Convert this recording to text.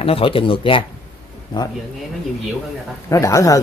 Nó thổi trần ngược ra. Đó. Giờ nghe nó dịu dịu hơn nè ta. Nó đỡ hơn.